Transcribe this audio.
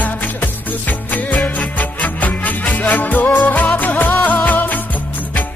Just disappeared. She said, no, have a heart.